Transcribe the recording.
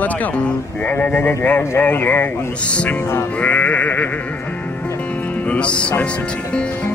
Let's go. Simple bare necessities.